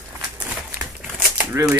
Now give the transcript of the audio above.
Really